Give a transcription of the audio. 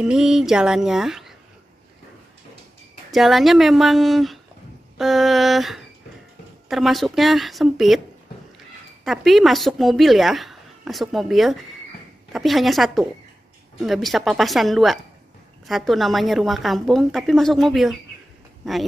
Ini jalannya. Jalannya memang termasuknya sempit, tapi masuk mobil ya, masuk mobil, tapi hanya satu, nggak bisa papasan dua. Satu namanya rumah kampung, tapi masuk mobil. Nah,